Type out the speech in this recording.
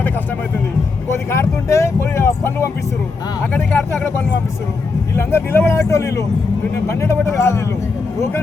అంటే కష్టమవుతుంది. కొద్ది కాడుతుంటే పళ్ళు పంపిస్తారు, అక్కడికి కాడితే అక్కడ పళ్ళు పంపిస్తారు. వీళ్ళందరూ నిలబడేటోళ్ళు, వీళ్ళు బండి కాదు వీళ్ళు.